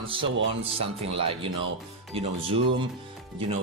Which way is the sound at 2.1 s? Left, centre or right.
Centre.